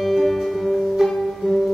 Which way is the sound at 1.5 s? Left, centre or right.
Centre.